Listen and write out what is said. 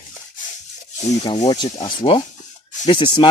So you can watch it as well. This is Smart.